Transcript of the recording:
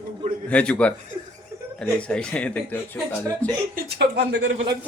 হ্যাঁ চুকার। আর এই সাইডে দেখতে পাচ্ছ কাজ হচ্ছে। চোখ বন্ধ করে বললাম।